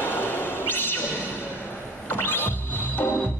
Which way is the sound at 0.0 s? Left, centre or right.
Left.